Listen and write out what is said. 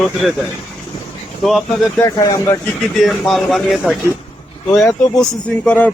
রোদ্রে দেয়। তো আপনাদের দেখাই আমরা কি কি দিয়ে মাল বানিয়ে থাকি। তো এত প্রসেসিং করার